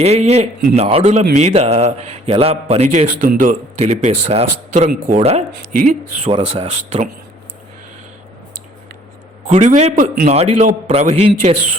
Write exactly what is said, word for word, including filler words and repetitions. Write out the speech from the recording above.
ఏ ఏ నాడుల మీద ఎలా పనిచేస్తుందో తెలిపే శాస్త్రం కూడా ఈ స్వరశాస్త్రం. కుడివైపు నాడిలో ప్రవహించే.